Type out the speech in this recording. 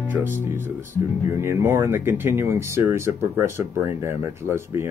Trustees of the Student Union. More in the continuing series of progressive brain damage, lesbian.